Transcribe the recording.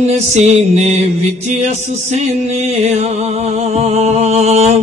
सीने विच अस सहने आं।